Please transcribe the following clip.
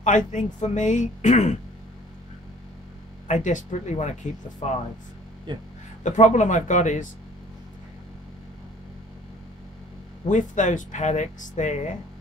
I think for me, I desperately want to keep the 5. Yeah. The problem I've got is with those paddocks there,